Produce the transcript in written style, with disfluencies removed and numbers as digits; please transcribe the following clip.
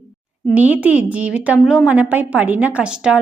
నీతి: జీవితంలో మనపై పడిన కష్టాలు.